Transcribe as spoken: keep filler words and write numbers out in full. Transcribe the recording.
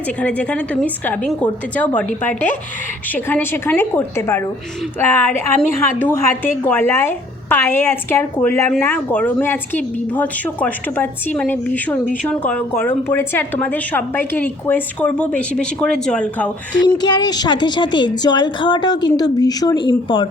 যেখানে যেখানে তুমি স্ক্রাবিং করতে চাও বডি পার্টে, সেখানে সেখানে করতে পারো। আর আমি হা দু হাতে, গলায়, পায়ে আজকে আর করলাম না। গরমে আজকে বীভৎস কষ্ট পাচ্ছি, মানে ভীষণ ভীষণ গরম পড়েছে। আর তোমাদের সবাইকে রিকোয়েস্ট করব, বেশি বেশি করে জল খাও। স্কিন কেয়ারের সাথে সাথে জল খাওয়াটাও কিন্তু ভীষণ ইম্পর্টেন্ট।